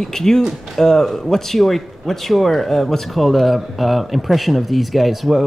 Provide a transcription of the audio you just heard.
Could you, what's your what's called impression of these guys?